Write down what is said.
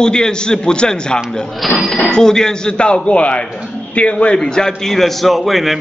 负电是不正常的，负电是倒过来的，电位比较低的时候，位能。